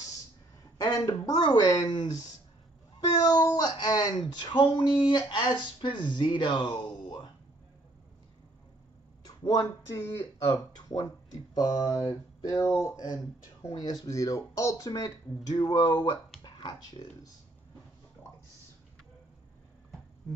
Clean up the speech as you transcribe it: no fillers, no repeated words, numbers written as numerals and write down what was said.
And Bruins, Phil and Tony Esposito. 20 of 25, Phil and Tony Esposito, Ultimate Duo Patches. Nice.